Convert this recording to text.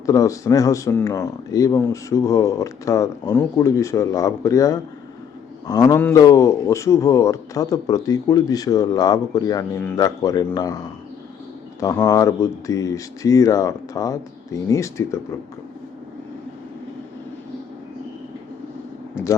স্নেহশূন্য এবং শুভ অর্থাৎ অনুকূল বিষয় লাভ করিয়া আনন্দ ও অশুভ অর্থাৎ প্রতিকূল বিষয় লাভ করিয়া নিন্দা করেন না। তাহার বুদ্ধি স্থিরা, অর্থাৎ তিনি স্থিতপ্রজ্ঞ।